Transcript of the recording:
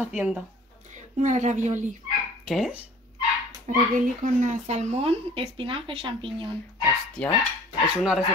Haciendo? Una ravioli. ¿Qué es? Ravioli con salmón, espinaca y champiñón. Hostia, es una receta.